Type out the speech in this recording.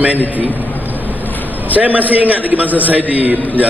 Humanity. Saya masih ingat lagi masa saya di penjara.